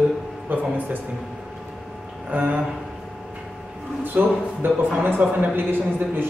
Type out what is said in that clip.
performance testing. So the performance of an application is the crucial.